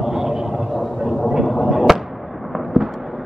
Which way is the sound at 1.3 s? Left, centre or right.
Centre.